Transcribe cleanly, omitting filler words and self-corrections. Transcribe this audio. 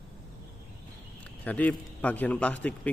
Jadi bagian plastik.